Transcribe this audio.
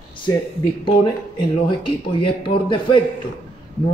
Se dispone en los equipos y es por defecto. No.